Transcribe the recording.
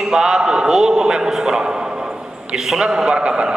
बात हो तो मैं मुस्कुराऊं, ये सुन्नत मुबारक बन।